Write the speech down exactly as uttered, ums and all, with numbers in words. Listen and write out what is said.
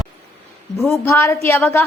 Bhubharati అవగాహన.